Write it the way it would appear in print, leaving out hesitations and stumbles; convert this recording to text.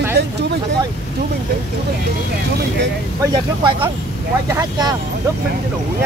Bình tĩnh, chú bình tĩnh, chú bình tĩnh, chú bình tĩnh, chú bình tĩnh. Bây giờ cứ quay con, quay cho hết nha, đốt phim cho đủ nha.